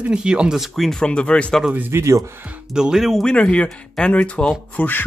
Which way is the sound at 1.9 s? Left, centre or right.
Right.